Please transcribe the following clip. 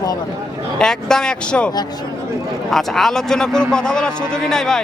একদম 100। আচ্ছা, আলোচনা কোনো কথা বলার সুযোগই নাই ভাই।